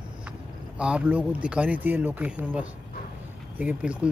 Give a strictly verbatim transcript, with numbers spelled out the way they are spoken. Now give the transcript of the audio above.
आप लोगों को दिखानी थी ये लोकेशन बस। देखिए बिल्कुल।